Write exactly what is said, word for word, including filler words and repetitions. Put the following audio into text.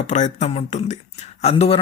ప్రయత్నం ఉంటుంది. అందువలన.